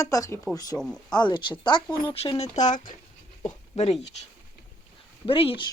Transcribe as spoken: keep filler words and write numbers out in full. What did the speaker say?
І по всьому. Але чи так воно, чи не так. О, бери їж. Бери їж.